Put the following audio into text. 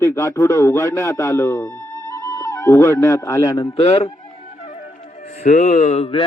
ते गाठोडं उघडण्यात आलं. उघडण्यात आल्यानंतर सगळ्या.